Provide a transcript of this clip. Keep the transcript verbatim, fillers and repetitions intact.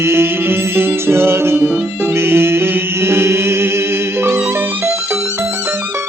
ချသူမေ။